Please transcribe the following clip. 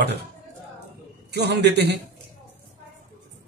Water क्यों हम देते हैं?